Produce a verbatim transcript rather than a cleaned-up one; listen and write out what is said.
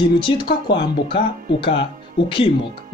Ikintu cyitwa kwambuka uka- ukimuka.